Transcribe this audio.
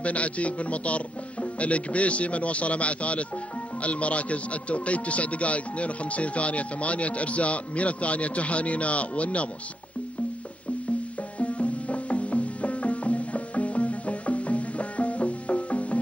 بن عتيق بن مطر القبيسي من وصل مع ثالث المراكز. التوقيت 9 دقائق 52 ثانية 8 أجزاء من الثانية. تهانينا والناموس.